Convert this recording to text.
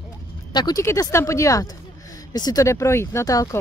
Tak utíkejte se tam podívat, jestli to jde projít, Natálko.